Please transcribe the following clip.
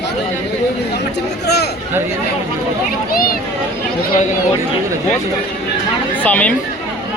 Samim.